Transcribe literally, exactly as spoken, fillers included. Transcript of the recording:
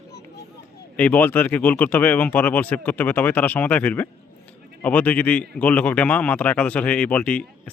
এই বল তাদেরকে গোল করতে হবে এবং পরের বল সেভ করতে হবে, তবেই তারা সমতায় ফিরবে। অপরদিকে যদি গোলরক্ষক ডেমা মাত্রা একাদশের হয়ে এই বলটি।